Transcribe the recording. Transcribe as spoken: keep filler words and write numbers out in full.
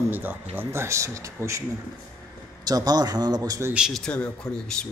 베란다에서 이렇게 보시면, 자, 방을 하나하나 보겠습니다. 여기 시스템 에어컨이 여기 있습니다.